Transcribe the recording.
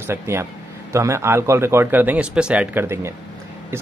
सकती हैं आप। तो हमें आल कॉल रिकॉर्ड कर देंगे, इस पर सेट कर देंगे।